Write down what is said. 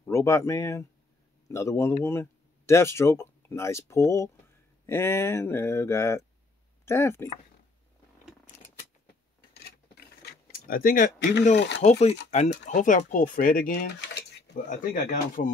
Robotman, another Wonder Woman, Deathstroke, nice pull, and I got Daphne. I think even though hopefully I pull Fred again, but I think I got him from